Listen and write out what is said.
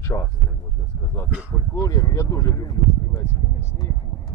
Сучасний, можна сказати, фольклор. Я дуже люблю стрілецькі пісні.